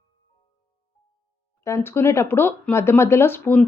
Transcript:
దంచుకునేటప్పుడు మధ్య మధ్యలో స్పూన్.